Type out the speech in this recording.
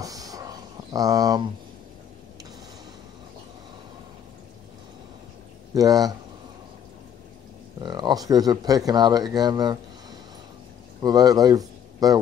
Yeah, Oscars are picking at it again. They're